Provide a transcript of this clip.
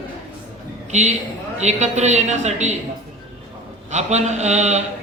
की एकत्र येण्यासाठी आपण.